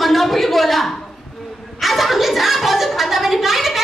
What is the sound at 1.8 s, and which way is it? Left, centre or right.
A woman's voice, centre.